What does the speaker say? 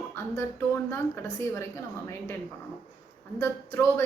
அந்த டோன் தான் கடைசி வரைக்கும் நம்ம மெயின்டைன் பண்ணணும். அந்த த்ரோவை.